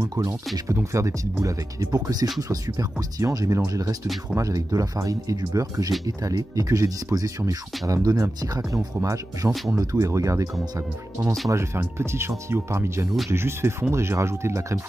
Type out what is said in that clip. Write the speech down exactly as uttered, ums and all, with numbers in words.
Collante et je peux donc faire des petites boules avec. Et pour que ces choux soient super croustillants, j'ai mélangé le reste du fromage avec de la farine et du beurre que j'ai étalé et que j'ai disposé sur mes choux. Ça va me donner un petit craquelin au fromage, j'enfourne le tout et regardez comment ça gonfle. Pendant ce temps-là, je vais faire une petite chantilly au parmigiano, je l'ai juste fait fondre et j'ai rajouté de la crème.